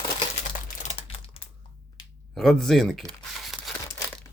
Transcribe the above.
Родзинки.